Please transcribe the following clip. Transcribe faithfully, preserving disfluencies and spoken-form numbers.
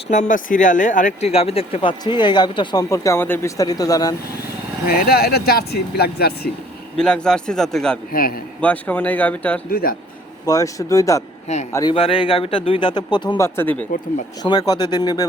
Number সিরিয়ালে আরেকটি গাভী দেখতে পাচ্ছি, এই গাভীটা সম্পর্কে আমাদের বিস্তারিত জানান। হ্যাঁ, এটা এটা jersey, black jersey. Black jersey জাতের গাভী। হ্যাঁ হ্যাঁ। বয়স কেমন এই গাভীটার? দুই দাঁত। বয়স দুই দাঁত। হ্যাঁ। আর এবারে এই গাভীটা দুই দাঁতে প্রথম বাচ্চা দিবে। প্রথম বাচ্চা। সময় কতদিন নেবে?